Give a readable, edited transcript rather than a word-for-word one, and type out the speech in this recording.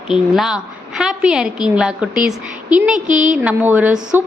இருக்கீங்களா? ஹாப்பியாக இருக்கீங்களா குட்டீஸ்? இன்னைக்கு நம்ம ஒரு